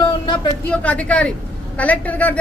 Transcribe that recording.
ఉన్న ప్రతి ఒక్క అధికారి, కలెక్టర్ గారి.